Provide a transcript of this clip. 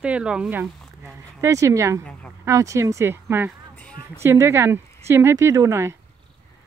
เต้ลองยัง ยังครับ เต้ชิมยัง ยังครับ เอาชิมสิ มา ชิมด้วยกัน ชิมให้พี่ดูหน่อย